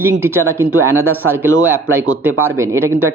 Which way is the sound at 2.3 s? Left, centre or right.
Right.